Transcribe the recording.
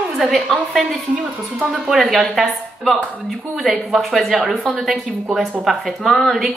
Vous avez enfin défini votre sous-ton de peau, las girlitas. Bon, du coup, vous allez pouvoir choisir le fond de teint qui vous correspond parfaitement, les